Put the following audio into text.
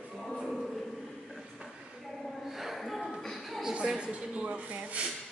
Fancy. Real fancy.